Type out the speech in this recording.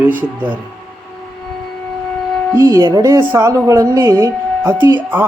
ತಿಳಿಸಿದ್ದಾರೆ. ಈ ಎರಡೇ ಸಾಲುಗಳಲ್ಲಿ ಅತಿ.